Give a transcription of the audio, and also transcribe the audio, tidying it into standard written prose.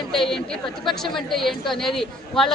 అంటే ఏంటి, ప్రతిపక్షం అంటే ఏంటో అనేది వాళ్ళ.